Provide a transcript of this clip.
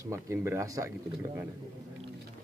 Semakin berasa gitu deg-degannya.